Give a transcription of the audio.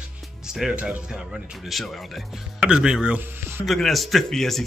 The stereotypes are kind of running through this show, aren't they? I'm just being real. I'm looking as spiffy as he